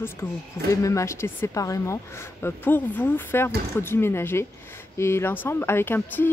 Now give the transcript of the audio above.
Que vous pouvez même acheter séparément pour vous faire vos produits ménagers. Et l'ensemble avec un petit